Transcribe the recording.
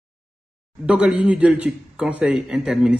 Dogal yi ñu jël ci conseil interministériel.